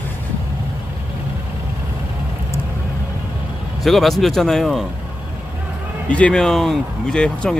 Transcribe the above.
제가 말씀드렸잖아요. 이재명 무죄 확정.